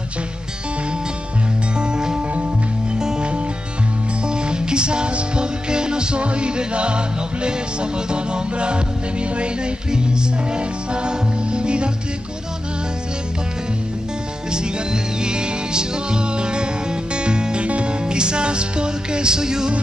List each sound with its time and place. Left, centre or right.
1.8 s music: centre
14.5 s music: right